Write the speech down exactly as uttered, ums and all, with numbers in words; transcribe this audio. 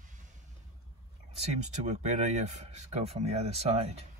It seems to work better if you go from the other side.